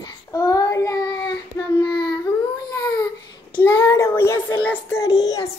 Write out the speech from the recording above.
Hola, mamá. Hola. Claro, voy a hacer las tareas.